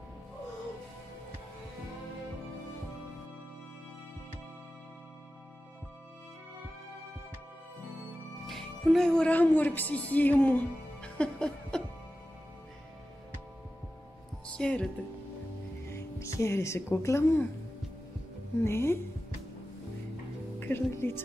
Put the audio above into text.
Κουνάει ουρά μου, ρε ψυχή μου. Χαίρετε. Χαίρεσαι, κούκλα μου. Ναι. Καρδουλίτσα.